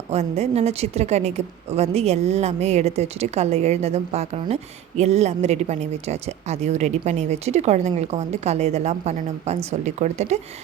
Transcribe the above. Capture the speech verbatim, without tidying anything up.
வந்து நல்லா சித்திரக்கனிக்கு வந்து எல்லாமே எடுத்து வச்சுட்டு காலைல எழுந்ததும் பார்க்கணுன்னு எல்லாமே ரெடி பண்ணி வச்சாச்சு. அதையும் ரெடி பண்ணி வச்சுட்டு குழந்தைங்களுக்கும் வந்து காலைல இதெல்லாம் பண்ணணும்ப்பான்னு சொல்லி கொடுத்துட்டு.